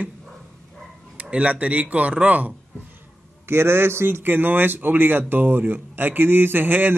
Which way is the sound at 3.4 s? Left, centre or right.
Right.